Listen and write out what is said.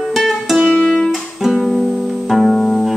(no speech)